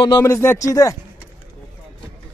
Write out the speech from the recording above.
Nomeringiz nechi edi?